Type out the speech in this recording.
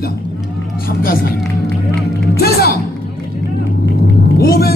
참가상 대상 500.